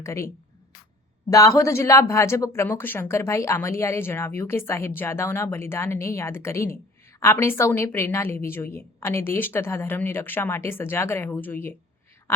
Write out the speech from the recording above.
કરી. દાહોદ જિલ્લા ભાજપ પ્રમુખ શંકરભાઈ આમલિયારે જણાવ્યું કે સાહેબજાદાઓના બલિદાનને યાદ કરીને આપણે સૌને પ્રેરણા લેવી જોઈએ અને દેશ તથા ધર્મની રક્ષા માટે સજાગ રહેવું જોઈએ.